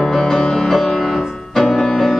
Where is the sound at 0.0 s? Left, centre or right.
Centre.